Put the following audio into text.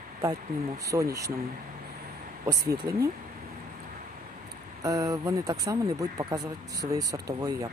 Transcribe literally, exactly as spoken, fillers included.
Достатньому сонячному освітленні вони так само не будуть показувати свої сортової якості.